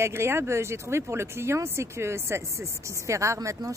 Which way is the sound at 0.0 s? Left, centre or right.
Right.